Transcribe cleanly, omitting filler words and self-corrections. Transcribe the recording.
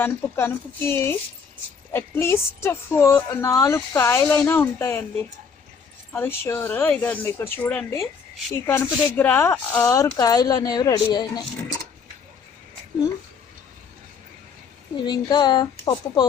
కనుపుకి at least 4 కాయలైనా ఉంటాయండి, అది sure. ఇదండి ఇక్కడ చూడండి, ఈ కనుపు దగ్గర 6 కాయలు అనేవి రెడీ అయినాయి. ఇవి ఇంకా పప్పు.